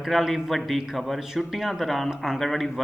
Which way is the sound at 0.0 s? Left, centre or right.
Centre.